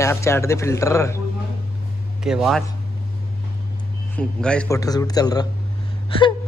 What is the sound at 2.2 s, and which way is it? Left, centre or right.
Speech, centre.